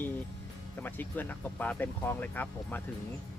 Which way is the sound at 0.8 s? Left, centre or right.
Centre.